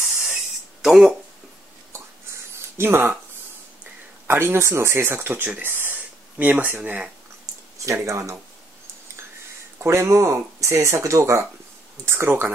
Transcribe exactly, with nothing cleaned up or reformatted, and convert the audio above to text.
どうも。今、アリの巣の制作途中です。見えますよね、左側の。これも制作動画作ろうかな。